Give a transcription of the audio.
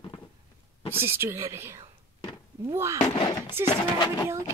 Sister Abigail. Wow! Sister Abigail.